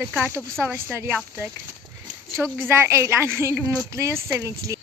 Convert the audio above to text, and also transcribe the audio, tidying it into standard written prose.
Kartopu savaşları yaptık. Çok güzel eğlendik, mutluyuz, sevinçliyiz.